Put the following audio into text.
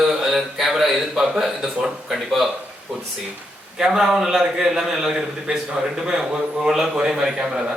Camera எதிர்பார்ப்ப இந்த phone கண்டிப்பா பூர்த்தி செய்யும். கேமராவும் நல்லா இருக்கு, எல்லாமே நல்லா இருக்கு. இதை பத்தி பேசிட்டோம். ரெண்டுமே ஓரளவுக்கு ஒரே மாதிரி கேமரா தான்.